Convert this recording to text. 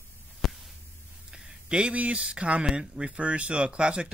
Davies' comment refers to a classic